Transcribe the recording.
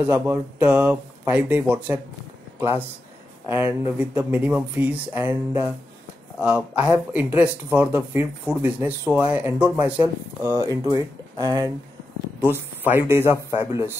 About 5-day WhatsApp class and with the minimum fees, and I have interest for the food business, so I enrolled myself into it, and those 5 days are fabulous.